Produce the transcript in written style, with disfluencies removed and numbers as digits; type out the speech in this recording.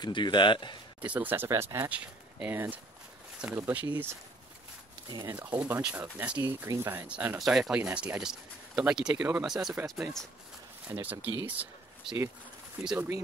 Can do that. This little sassafras patch and some little bushies and a whole bunch of nasty green vines. I don't know, sorry I call you nasty. I just don't like you taking over my sassafras plants. And there's some geese. See these little green